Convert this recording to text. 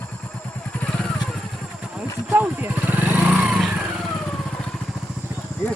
জুতা উল্টে।